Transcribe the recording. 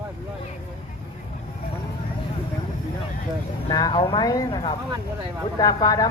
นาเอาไหมนะครับ พุทธาฟ้าดำ